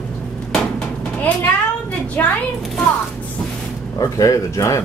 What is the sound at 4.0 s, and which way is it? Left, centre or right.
Speech, left.